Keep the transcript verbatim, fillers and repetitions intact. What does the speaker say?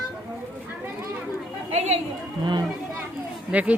হুম, দেখি।